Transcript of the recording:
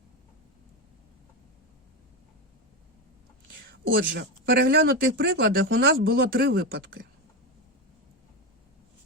Отже, в переглянутих прикладах у нас було три випадки.